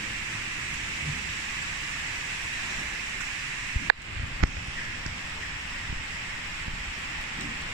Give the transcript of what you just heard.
(no speech)